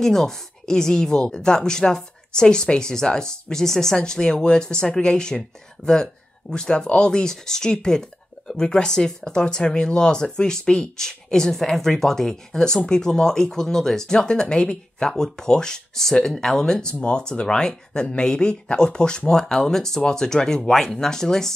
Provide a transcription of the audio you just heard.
Enough is evil, that we should have safe spaces, which is essentially a word for segregation, that we should have all these stupid, regressive, authoritarian laws, that free speech isn't for everybody, and that some people are more equal than others. Do you not think that maybe that would push certain elements more to the right? That maybe that would push more elements towards the dreaded white nationalists?